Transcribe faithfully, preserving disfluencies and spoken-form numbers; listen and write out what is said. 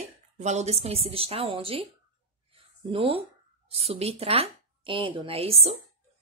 O valor desconhecido está onde? No subtraendo, não é isso?